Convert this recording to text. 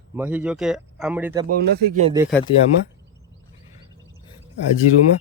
મહી જો કે આમળી તો બહુ નથી ક્યાંય દેખાતી આમાં, આ જીરુમાં.